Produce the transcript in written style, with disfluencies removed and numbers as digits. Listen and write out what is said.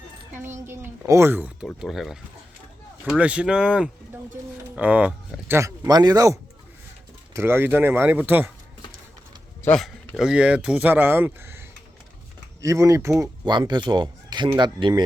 남인규님. 어휴, 똘똘해라. 플래시는 동준이. 자, 많이다우. 들어가기 전에 많이부터. 자, 여기에 두 사람, even if 1 peso cannot remain.